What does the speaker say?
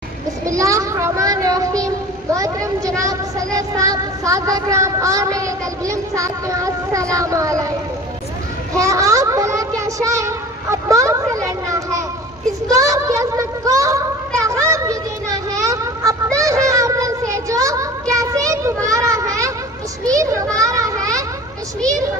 बिस्मिल्लाहिर्रहमानिर्रहीम। मोहतरम जनाब सदर साहब, सादा कराम और मेरे तालिब इल्म साथियों, अस्सलाम वालेकुम। है आग भला क्या शाय, अब मौत से लड़ना है। इस दौर की अज़मत को पैगाम ये देना है, अपना है अज़ल से जो कैसे तुम्हारा है, कश्मीर हमारा है, कश्मीर।